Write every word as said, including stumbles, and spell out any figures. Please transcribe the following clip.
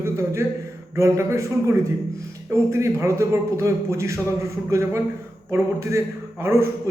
তা হচ্ছে ডোনাল্ড ট্রাম্পের শুল্ক নীতি। এবং তিনি ভারতের উপর প্রথমে পঁচিশ শতাংশ শুল্ক চাপান, পরবর্তীতে আরও।